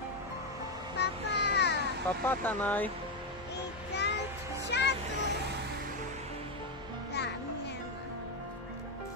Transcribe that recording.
Papa. Papa, Tanaj. I tam siadu. Tam nie ma.